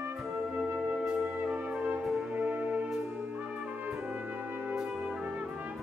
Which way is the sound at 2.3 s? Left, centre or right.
Right.